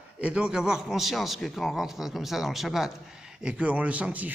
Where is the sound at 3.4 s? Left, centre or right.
Centre.